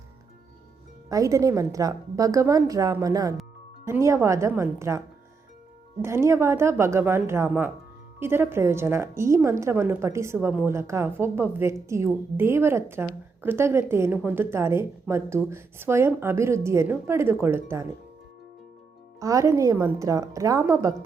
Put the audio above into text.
ಐದನೇ ಮಂತ್ರ ಭಗವಾನ್ ರಾಮನ ಧನ್ಯವಾದ ಮಂತ್ರ. ಧನ್ಯವಾದ ಭಗವಾನ್ ರಾಮ. ಇದರ ಪ್ರಯೋಜನ: ಈ ಮಂತ್ರವನ್ನು ಪಠಿಸುವ ಮೂಲಕ ಒಬ್ಬ ವ್ಯಕ್ತಿಯು ದೇವರತ್ರ ಕೃತಜ್ಞತೆಯನ್ನು ಹೊಂದುತ್ತಾನೆ ಮತ್ತು ಸ್ವಯಂ ಅಭಿವೃದ್ಧಿಯನ್ನು ಪಡೆದುಕೊಳ್ಳುತ್ತಾನೆ. ಆರನೆಯ ಮಂತ್ರ ರಾಮ ಭಕ್ತ.